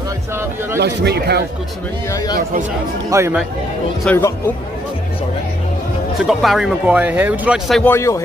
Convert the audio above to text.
Nice to meet you, pal. Good to meet you, yeah. Hiya, mate. So we've got, oh, sorry. So we've got Barry Maguire here. Would you like to say why you're here?